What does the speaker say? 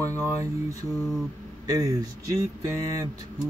Going on YouTube? It is GFan.